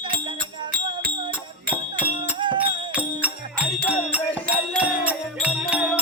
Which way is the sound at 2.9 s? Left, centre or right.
Centre.